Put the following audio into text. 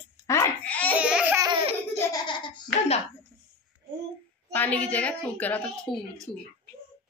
गंदा पानी की जगह थूक करा था, थू थू।